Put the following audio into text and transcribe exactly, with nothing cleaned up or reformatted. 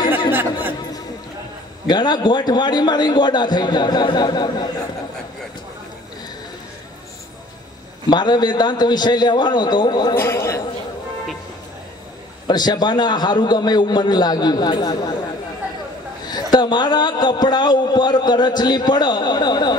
ઘણા ગોઠ મારી મારી ગોડા થઈ ગયા. મારે વેદાંત વિષય લેવાનો હતો, પણ સભાના હારું ગમે એવું મન લાગ્યું. તમારા કપડા ઉપર કરચલી પડે.